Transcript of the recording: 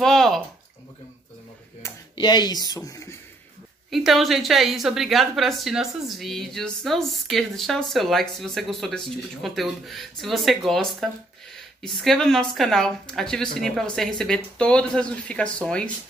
Vó. Um pouquinho, fazer uma pouquinho. E é isso. Então, gente, é isso. Obrigado por assistir nossos vídeos. Não se esqueça de deixar o seu like se você gostou desse tipo de conteúdo, se você gosta. E se inscreva no nosso canal, ative o sininho para você receber todas as notificações.